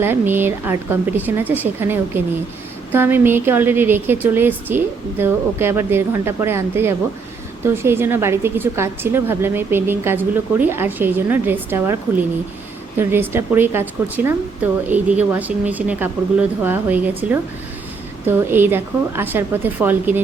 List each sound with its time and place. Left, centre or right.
0.0 s a woman's voice: centre